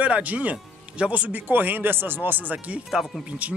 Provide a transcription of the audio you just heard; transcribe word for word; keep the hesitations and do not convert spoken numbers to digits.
Melhoradinha, já vou subir correndo essas nossas aqui, que tava com pintinho.